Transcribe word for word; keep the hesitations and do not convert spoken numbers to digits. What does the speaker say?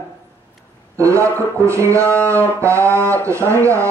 लख खुशियां पातशाहियां।